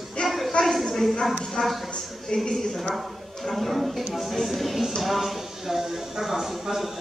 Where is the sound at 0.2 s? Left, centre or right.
Left.